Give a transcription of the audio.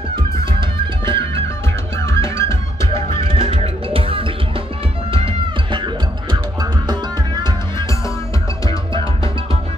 (no speech)